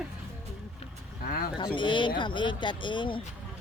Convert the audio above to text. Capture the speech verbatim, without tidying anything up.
อ้าว ทำเองทำเองจัดเอง